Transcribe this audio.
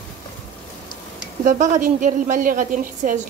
دابا غادي ندير الماء اللي غادي نحتاج.